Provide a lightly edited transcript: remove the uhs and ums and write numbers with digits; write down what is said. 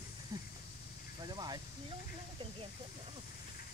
Đây cho mày. Nó chừng ghèn xuống nữa.